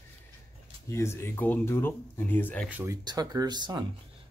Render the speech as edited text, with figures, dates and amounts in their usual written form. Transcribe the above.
He is a Goldendoodle, and he is actually Tucker's son.